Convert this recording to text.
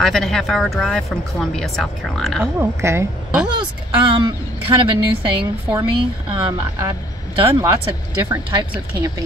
5.5 hour drive from Columbia, South Carolina. Oh, okay. Solo's kind of a new thing for me. I've done lots of different types of camping.